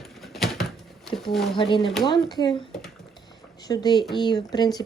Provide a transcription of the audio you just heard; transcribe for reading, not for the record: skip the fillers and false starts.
Типу Галіни Бланки сюди. І, в принципі,